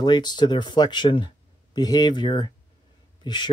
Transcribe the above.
Relates to their flexion behavior. Be sure.